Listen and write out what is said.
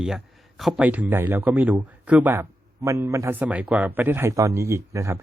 อะเขาไปถึงไหนแล้วก็ไม่รู้ คือแบบมันทันสมัยกว่าประเทศไทยตอนนี้อีกนะครับ